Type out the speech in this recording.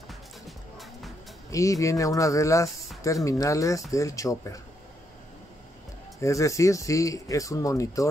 Y viene a una de las terminales del chopper. Es decir, si es un monitor.